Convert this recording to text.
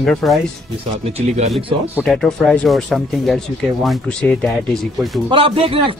Finger fries, ये साथ में chilli garlic sauce, potato fries और something else you can want to say that is equal to. और आप देख रहे हैं।